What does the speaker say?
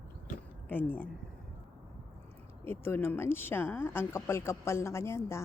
Ganyan. Ito naman siya. Ang kapal-kapal na kanya.